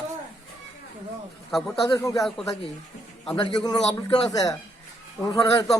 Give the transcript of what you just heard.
তারপর তাদের সঙ্গে আর কথা কি? আপনার কি কোনো লাভ লোকসান আছে? কোনো সরকারের তো।